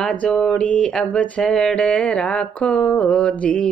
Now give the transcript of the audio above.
जोड़ी अब छड़ राखो जी।